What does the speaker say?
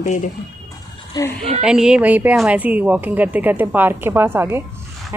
ये देखो। एंड ये वहीं पे हम ऐसी वॉकिंग करते करते पार्क के पास आ गए।